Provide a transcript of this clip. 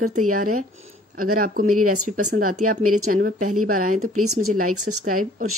तैयार है। अगर आपको मेरी रेसिपी पसंद आती है, आप मेरे चैनल पर पहली बार आए तो प्लीज़ मुझे लाइक, सब्सक्राइब और।